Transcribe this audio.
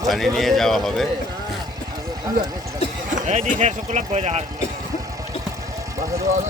ওখানে নিয়ে যাওয়া হবে।